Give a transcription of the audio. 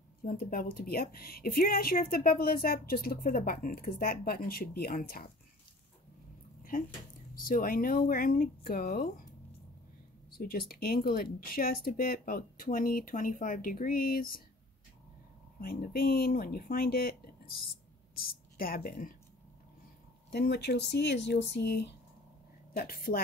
You want the bevel to be up. If you're not sure if the bevel is up, just look for the button, because that button should be on top. Okay, so I know where I'm going to go. So just angle it just a bit, about 20, 25 degrees. Find the vein. When you find it, stab in. Then what you'll see is you'll see that flat.